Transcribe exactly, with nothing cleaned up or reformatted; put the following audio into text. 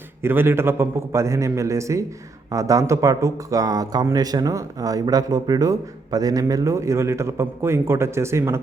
ఇరవై లీటర్ల పంపుకు పదిహేను ఎంఎల్ వేసి, దాంతోపాటు కాంబినేషను ఇమిడాక్లోప్రిడ్ పదిహేను ఎంఎల్ ఇరవై లీటర్ల పంపుకు, ఇంకోటి వచ్చేసి మనకు.